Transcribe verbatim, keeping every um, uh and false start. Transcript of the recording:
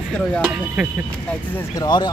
करो यार, एक्सरसाइज करो और।